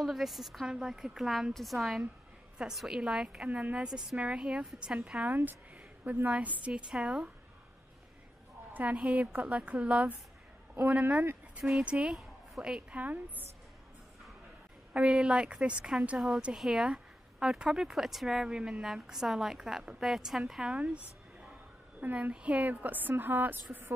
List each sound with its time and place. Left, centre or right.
0.0 s a woman's voice: centre
5.3 s a woman's voice: right
8.7 s a woman's voice: centre
13.0 s a woman's voice: right
15.0 s a woman's voice: centre
20.7 s a sound: centre
22.0 s a woman's voice: right